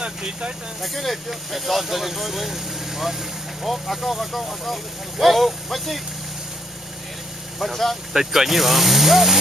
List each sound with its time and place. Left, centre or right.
0.0 s speech: right
0.8 s speech: centre
3.6 s speech: centre
7.5 s speech: centre
8.1 s speech: centre